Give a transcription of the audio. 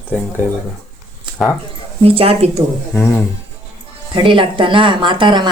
त्यांका बघा. हा. मी चहा पितो. थंडी लागता ना म्हातारा.